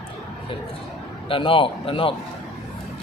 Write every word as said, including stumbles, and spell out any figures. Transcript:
ด้านนอกด้านนอก